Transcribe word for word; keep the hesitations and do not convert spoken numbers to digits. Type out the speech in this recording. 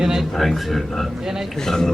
Thanks ಹೇಳ್ತಾ ನನ್ನ.